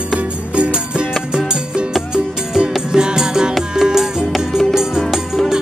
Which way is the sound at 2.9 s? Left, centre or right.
Centre.